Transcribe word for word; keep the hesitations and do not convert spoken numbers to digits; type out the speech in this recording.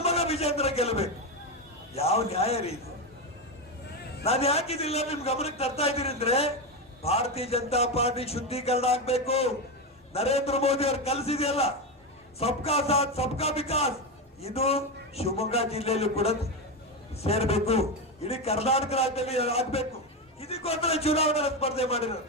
ಮಗ ವಿಜೇಂದ್ರ ಗೆಲ್ಲಬೇಕು. ಯಾವ ನ್ಯಾಯ ರೀ ಇದು? ನಾನು ಯಾಕಿದಿಲ್ಲ ನಿಮ್ ಗಮನಕ್ಕೆ ತರ್ತಾ ಇದ್ದೀನಿ ಅಂದ್ರೆ, ಭಾರತೀಯ ಜನತಾ ಪಾರ್ಟಿ ಶುದ್ಧೀಕರಣ ಆಗ್ಬೇಕು. ನರೇಂದ್ರ ಮೋದಿ ಅವ್ರು ಕಲಿಸಿದೆಯಲ್ಲ, ಸಬ್ಕಾ ಸಾಥ್ ಸಬ್ಕಾ ವಿಕಾಸ್, ಇದು ಶಿವಮೊಗ್ಗ ಜಿಲ್ಲೆಯಲ್ಲೂ ಕೂಡ ಸೇರ್ಬೇಕು, ಇಡೀ ಕರ್ನಾಟಕ ರಾಜ್ಯದಲ್ಲಿ ಆಗ್ಬೇಕು. ಇದಕ್ಕೋಸ್ಕರ ಚುನಾವಣೆ ಸ್ಪರ್ಧೆ ಮಾಡಿರೋದು.